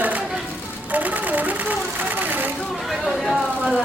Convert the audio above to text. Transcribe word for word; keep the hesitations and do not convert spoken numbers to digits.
엉덩이 오른쪽으로 뺄 거냐 왼쪽으로 뺄 거냐.